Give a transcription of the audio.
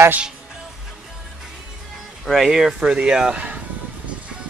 Right here for the